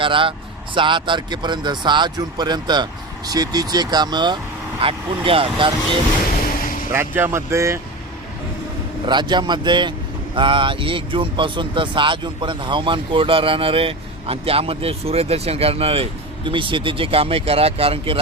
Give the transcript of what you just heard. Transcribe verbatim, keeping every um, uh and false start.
करा. सहा तारखेपर्यंत, सहा जूनपर्यंत शेतीचे कामं आटपून घ्या, कारण की राज्यामध्ये राज्यामध्ये एक जूनपासून तर सहा जूनपर्यंत हवामान कोरडा राहणार आहे आणि त्यामध्ये सूर्यदर्शन करणार आहे. तुम्ही शेतीचे कामे करा, कारण की.